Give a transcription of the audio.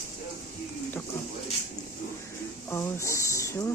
Така. А ось.